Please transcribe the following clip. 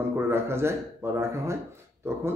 করে রাখা যায় বা রাখা হয়, তখন।